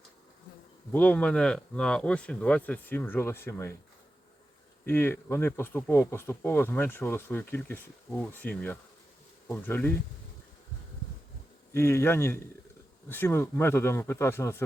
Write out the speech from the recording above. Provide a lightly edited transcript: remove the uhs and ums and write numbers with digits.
Було в мене на осінь 27 бджолосімей. І вони поступово-поступово зменшували свою кількість у сім'ях по бджолі. І я всіми методами питався на це.